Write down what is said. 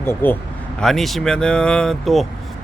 거고, 아니시면은 또.